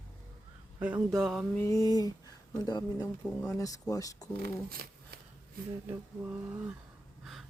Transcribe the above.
Ay, ang dami. Ang dami ng bunga na squash ko. Dalawa.